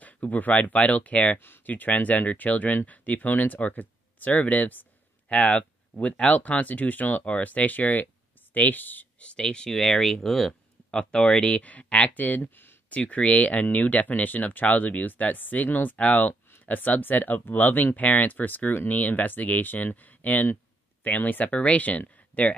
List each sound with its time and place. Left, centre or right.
0.0 s speech: left
9.2 s speech: centre
10.9 s speech: centre
11.6 s speech: left
21.5 s speech: left